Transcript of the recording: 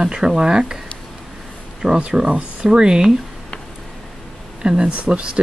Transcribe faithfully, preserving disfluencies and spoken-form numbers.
Entrelac, draw through all three, and then slip stitch.